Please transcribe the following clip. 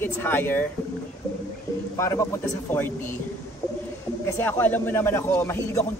It's higher. Para papunta sa 40. Kasi ako, alam mo naman ako, mahilig akong